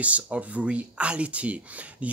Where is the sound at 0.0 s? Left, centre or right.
Right.